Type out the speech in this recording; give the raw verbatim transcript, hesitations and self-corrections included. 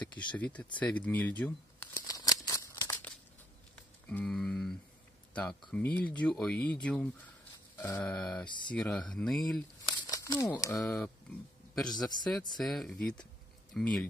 Такий шавіт, це від мільдю. Так, мільдю, оїдіум, е, сіра гниль. Ну, е, перш за все, це від мільдю.